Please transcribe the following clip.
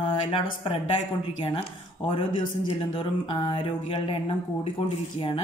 എല്ലായിടവും സ്പ്രെഡായിക്കൊണ്ടിരിക്കുകയാണ്. ഓരോ ദിവസം ചെല്ലുന്തോറും രോഗികളുടെ എണ്ണം കൂടിക്കൊണ്ടിരിക്കുകയാണ്.